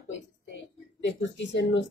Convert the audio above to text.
Pues, de justicia no.